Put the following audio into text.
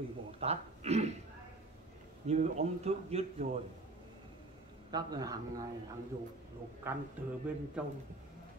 Bồ Tát như ống thuốc dứt rồi, các người hàng ngày hàng dục lục căn từ bên trong.